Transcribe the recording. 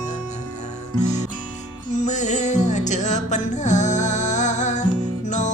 เมื่อเจอปัญหา น้